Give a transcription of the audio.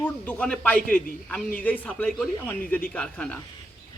দোকানে পাইকারি দিই, আমি নিজেই সাপ্লাই করি, আমার নিজেরই কারখানা।